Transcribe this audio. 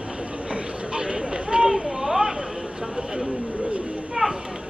Forward!